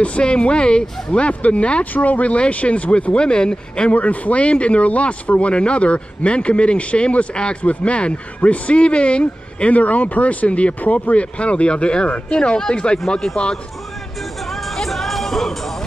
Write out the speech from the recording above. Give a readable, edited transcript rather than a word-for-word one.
The same way, left the natural relations with women and were inflamed in their lust for one another, men committing shameless acts with men, receiving in their own person the appropriate penalty of their error. You know, things like monkeypox.